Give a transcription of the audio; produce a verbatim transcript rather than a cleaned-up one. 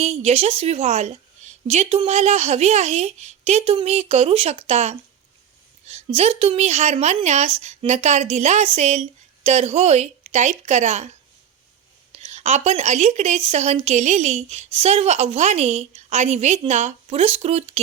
यशस्वी व्हाल. जे तुम्हाला हवे आहे ते तुम्ही करू शकता. जर तुम्ही हार मानण्यास नकार दिला असेल तर होय टाईप करा. आपण अलीकडेच सहन केलेली सर्व आव्हाने आणि वेदना पुरस्कृत.